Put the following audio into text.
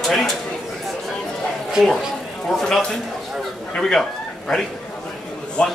Ready? 4. 4 for nothing. Here we go. Ready? 1.